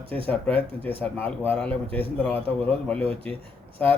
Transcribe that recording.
చేశాడు, ప్రయత్నం చేశాడు. 4 వారాలేమో చేసిన తర్వాత ఒక రోజు మళ్ళీ వచ్చి, సార్.